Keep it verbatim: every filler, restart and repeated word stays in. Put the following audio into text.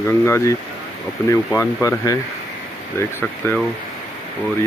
गंगा जी अपने उपान पर है, देख सकते हो। और।